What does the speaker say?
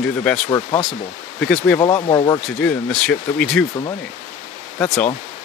Do the best work possible, because we have a lot more work to do than the shit that we do for money. That's all.